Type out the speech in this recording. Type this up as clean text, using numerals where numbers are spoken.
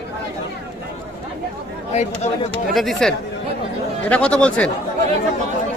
এটা দিচ্ছেন, এটা কত বলছেন?